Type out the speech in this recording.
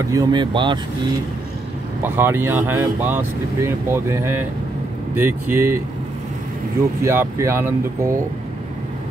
वादियों में बांस की पहाड़ियां हैं, बांस के पेड़ पौधे हैं। देखिए, जो कि आपके आनंद को।